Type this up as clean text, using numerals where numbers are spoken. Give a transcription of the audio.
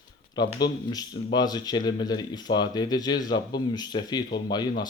Rabbim bazı kelimeleri ifade edeceğiz. Rabbim müstefit olmayı nasip.